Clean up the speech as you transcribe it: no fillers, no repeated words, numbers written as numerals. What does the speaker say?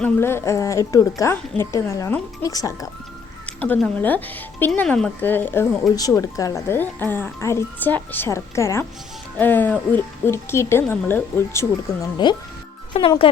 നമ്മൾ ഇട്ട് കൊടുക്കുക. എന്നിട്ട് നല്ലോണം മിക്സ് ആക്കാം. അപ്പം നമ്മൾ പിന്നെ നമുക്ക് ഒഴിച്ചു കൊടുക്കാനുള്ളത് അരിച്ച ശർക്കര ഉരുക്കിയിട്ട് നമ്മൾ ഒഴിച്ചു കൊടുക്കുന്നുണ്ട്. അപ്പം.